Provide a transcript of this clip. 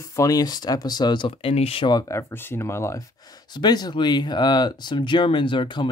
Funniest episodes of any show I've ever seen in my life. So basically, some Germans are coming.